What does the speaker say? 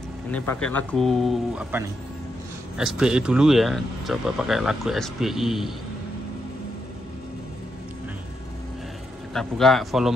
Ini pakai lagu apa nih? SBI dulu ya. Coba pakai lagu SBI. Nih, kita buka volume.